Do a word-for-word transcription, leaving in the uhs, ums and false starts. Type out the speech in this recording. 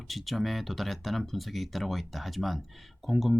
지점에 도달했다는 분석이 잇따르고 있다. 하지만 공급.